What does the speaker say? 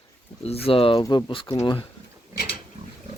За випусками.